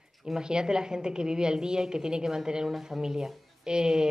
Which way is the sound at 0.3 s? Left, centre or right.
Centre.